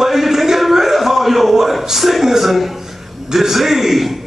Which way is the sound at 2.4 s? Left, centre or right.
Centre.